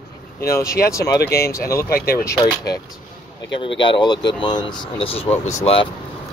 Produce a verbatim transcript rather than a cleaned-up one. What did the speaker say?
You know, she had some other games, and it looked like they were cherry-picked. Like everybody got all the good ones, and this is what was left.